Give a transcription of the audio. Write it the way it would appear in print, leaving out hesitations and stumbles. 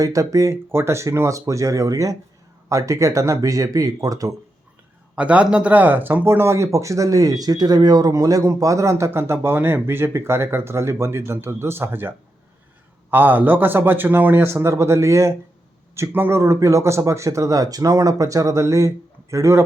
ಕೈತಪ್ಪಿ ಕೋಟ ಶ್ರೀನಿವಾಸ್ ಪೂಜಾರಿ ಅವರಿಗೆ ಆ ಟಿಕೆಟನ್ನು ಬಿಜೆಪಿ ಕೊಡ್ತು. ಅದಾದ ನಂತರ ಸಂಪೂರ್ಣವಾಗಿ ಪಕ್ಷದಲ್ಲಿ ಸಿ.ಟಿ. ರವಿ ಅವರು ಮೂಲೆ ಗುಂಪಾದ್ರ ಅಂತಕ್ಕಂಥ ಭಾವನೆ ಬಿಜೆಪಿ ಕಾರ್ಯಕರ್ತರಲ್ಲಿ ಬಂದಿದ್ದಂಥದ್ದು ಸಹಜ. ಆ ಲೋಕಸಭಾ ಚುನಾವಣೆಯ ಸಂದರ್ಭದಲ್ಲಿಯೇ ಚಿಕ್ಕಮಗಳೂರು ಉಡುಪಿ ಲೋಕಸಭಾ ಕ್ಷೇತ್ರದ ಚುನಾವಣಾ ಪ್ರಚಾರದಲ್ಲಿ ಯಡಿಯೂರಪ್ಪ.